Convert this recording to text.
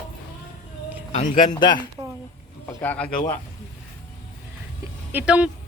Ang ganda. Ang pagkakagawa. Itong